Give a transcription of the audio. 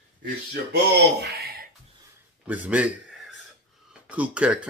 It's your boy, Miss Miz, Cool Cat.